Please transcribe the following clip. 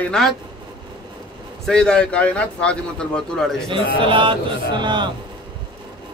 காயினாத் சையதாய காயினாத் ஃபாத்திமத்துல் பத்தூல் அலைஹிஸ்ஸலாத்து வஸ்ஸலாம்.